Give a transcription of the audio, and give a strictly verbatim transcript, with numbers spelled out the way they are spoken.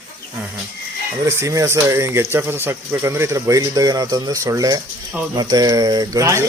ಹಾಂ ಹಾಂ ಅಂದರೆ ಸೀಮೆ ಹಸ ಹಿಂಗೆ H F S ಸಾಕ್ಬೇಕಂದ್ರೆ ಈ ಥರ ಬೈಲಿದ್ದಾಗ ಏನಾಯ್ತಂದ್ರೆ ಸೊಳ್ಳೆ ಮತ್ತೆ ಗಂಜು.